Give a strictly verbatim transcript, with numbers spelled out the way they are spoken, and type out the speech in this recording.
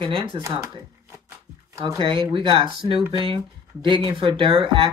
Into something. Okay, we got snooping, digging for dirt,